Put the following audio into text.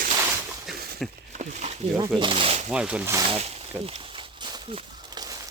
เหลือเพิ่นห้อยเพิ่นหาก็